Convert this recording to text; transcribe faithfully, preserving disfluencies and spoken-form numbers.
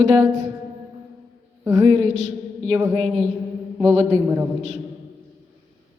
Солдат Гирич Євгеній Володимирович.